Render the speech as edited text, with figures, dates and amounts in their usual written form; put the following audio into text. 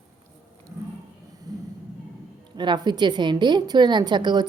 Rough ఇచ్చేసేయండి. చూడండి, ఎంత చక్కగా.